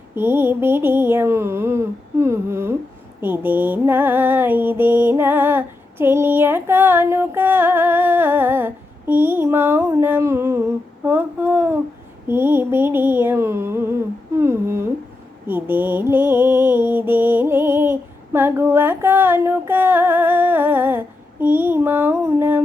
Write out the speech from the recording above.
ఈ బిడియం. ఇదేనా ఇదేనా చెలియ కానుక ఈ మౌనం, ఓహో ఈ బిడియం. ఇదేలే ఇదేలే మగువ కానుక ఈ మౌనం.